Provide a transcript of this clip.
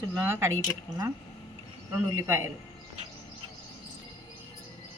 శుభ్రంగా కడిగి పెట్టుకున్న 2 ఉల్లిపాయలు.